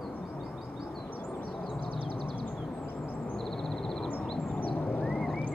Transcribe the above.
(no speech)